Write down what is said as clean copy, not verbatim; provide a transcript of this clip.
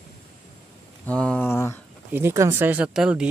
Ini kan saya setel di